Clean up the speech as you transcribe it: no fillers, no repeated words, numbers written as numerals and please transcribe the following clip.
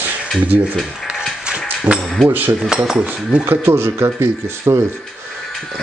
Где-то. Больше это такой, ну, тоже копейки стоит.